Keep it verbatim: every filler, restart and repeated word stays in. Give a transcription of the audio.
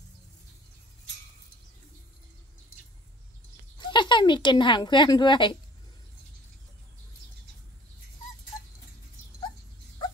มีกินหางเพื่อนด้วย